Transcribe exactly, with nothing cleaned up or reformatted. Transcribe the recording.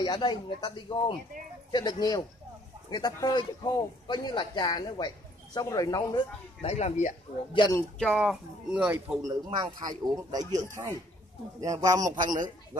Ở đây người ta đi gom cho được nhiều, người ta phơi cho khô, coi như là trà như vậy, xong rồi nấu nước để làm gì ạ? Dành cho người phụ nữ mang thai uống để dưỡng thai. Và một phần nữa.